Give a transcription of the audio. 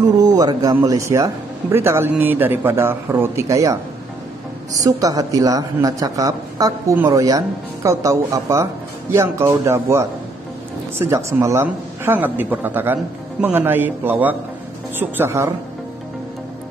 Seluruh warga Malaysia, berita kali ini daripada Roti Kaya. Suka hatilah nak cakap, aku meroyan, kau tahu apa yang kau dah buat. Sejak semalam hangat diperkatakan mengenai pelawak Sukshar.